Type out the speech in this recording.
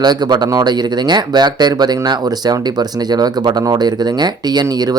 அளவுக்கு பட்டனோட இருக்குதுங்க. Back tyre பார்த்தீங்கன்னா ஒரு 70% அளவுக்கு பட்டனோட இருக்குதுங்க. TN.